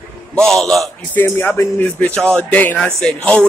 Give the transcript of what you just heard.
Mall up, you feel me? I've been in this bitch all day and I said, hold